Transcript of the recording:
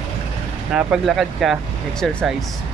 Napaglakad ka, exercise.